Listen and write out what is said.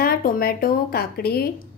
Tomato, काकडी.